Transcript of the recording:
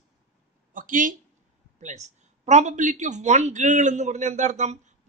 Okay, plus probability of one girl എന്ന് പറഞ്ഞാൽ എന്താ അർത്ഥം?